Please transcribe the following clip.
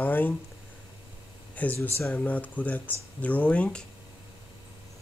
Line. As you see, I'm not good at drawing.